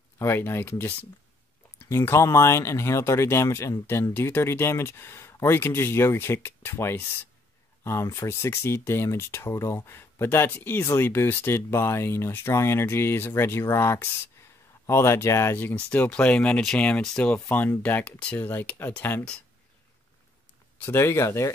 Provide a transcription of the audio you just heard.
Alright, now you can Calm Mind and heal 30 damage and then do 30 damage, or you can just Yoga Kick twice for 60 damage total. But that's easily boosted by, you know, Strong Energies, Regirocks, all that jazz. You can still play Medicham. It's still a fun deck to, like, attempt. So there you go. There